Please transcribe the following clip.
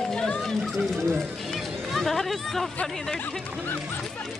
That is so funny. They're doing.